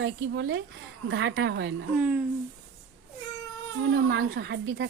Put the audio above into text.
কি বলে ঘাটা হয় না, মনে হয় মাংস হাড্ডি থাকে।